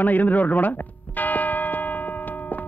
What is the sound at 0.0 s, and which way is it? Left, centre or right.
Speech, left.